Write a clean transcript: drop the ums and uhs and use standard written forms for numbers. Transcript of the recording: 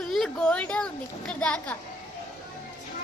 Full gold ఉంది ఇక్కడ దాకా.